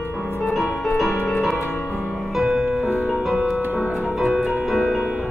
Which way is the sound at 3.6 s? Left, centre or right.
Right.